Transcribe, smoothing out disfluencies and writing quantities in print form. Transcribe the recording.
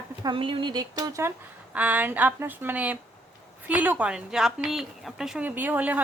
Family উনি দেখতেও চান অ্যান্ড আপনার মানে ফিলও করেন যে আপনি আপনার সঙ্গে বিয়ে হলে।